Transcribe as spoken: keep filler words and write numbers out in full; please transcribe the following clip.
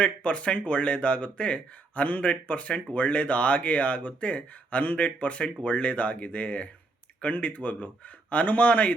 Hundred percent ಒಳ್ಳೆಯದಾಗುತ್ತೆ, hundred percent ಒಳ್ಳೇದು ಆಗೇ ಆಗುತ್ತೆ, ಹಂಡ್ರೆಡ್ ಪರ್ಸೆಂಟ್ ಒಳ್ಳೆಯದಾಗಿದೆ ಖಂಡಿತವಾಗ್ಲು. ಅನುಮಾನ.